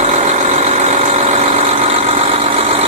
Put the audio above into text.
(no speech)